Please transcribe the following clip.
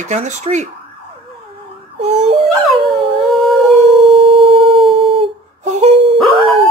Down the street.